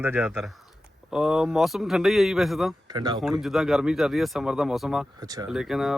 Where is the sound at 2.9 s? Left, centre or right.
Centre.